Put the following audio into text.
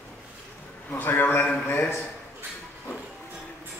No sabía hablar inglés.